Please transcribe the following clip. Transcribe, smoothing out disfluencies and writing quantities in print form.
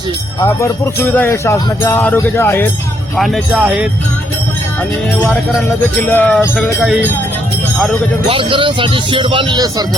भरपूर सुविधा आहे शासनाच्या, आरोग्याच्या आहेत, पाण्याच्या आहेत आणि वारकऱ्यांना देखील सगळं काही आरोग्याच्या. वारकऱ्यांसाठी शेड बांधले सरकार.